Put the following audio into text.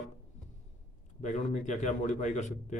Background में क्या क्या मॉडिफाई कर सकते हैं।